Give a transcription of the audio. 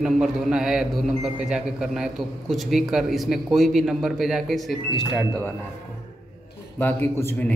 Number धोना है या 2 नंबर पे जाके करना है, तो कुछ भी कर, इसमें कोई भी नंबर पे जाके सिर्फ स्टार्ट दबाना है आपको, बाकी कुछ भी नहीं।